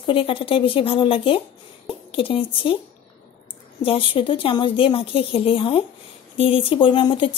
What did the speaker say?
করে কাটাটাই বেশি ভালো লাগে। কেটে নিচ্ছি, যা শুধু চামচ দিয়ে মাখিয়ে খেলেই হয়। দিয়ে দিচ্ছি পরিমাণ মতো।